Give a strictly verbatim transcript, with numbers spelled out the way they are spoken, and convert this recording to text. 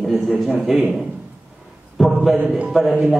En las elecciones que vienen. Por, para que la